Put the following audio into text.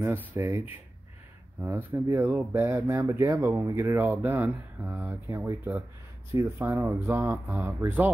This stage. It's going to be a little bad mamba jamba when we get it all done. I can't wait to see the final result.